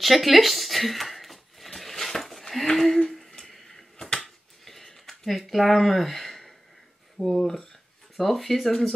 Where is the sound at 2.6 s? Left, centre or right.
Centre.